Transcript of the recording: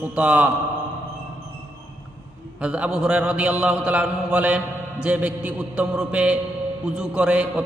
খুতা। হযরত আবু হুরায়রা রাদিয়াল্লাহু তাআলা আনহু বলেন, যে ব্যক্তি উত্তম রূপে উজু করে।